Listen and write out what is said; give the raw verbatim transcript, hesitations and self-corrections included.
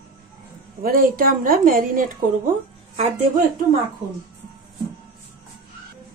এবারে এটা আমরা ম্যারিনেট করব, আর দেবো একটু মাখন।